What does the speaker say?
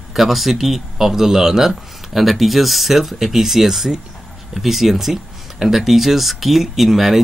Capacity of the learner and the teacher's self efficiency and the teacher's skill in managing.